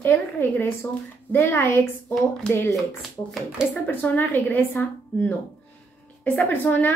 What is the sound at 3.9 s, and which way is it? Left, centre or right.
Speech, left.